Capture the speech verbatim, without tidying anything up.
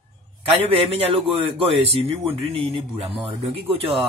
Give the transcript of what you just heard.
Kanyo be eminyalo goyo goyo e simu iwuondri ni in e bura moro. Donge igocho.